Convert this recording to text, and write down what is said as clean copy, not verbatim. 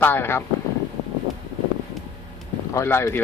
ใต้นะครับ ค่อยไล่ไปที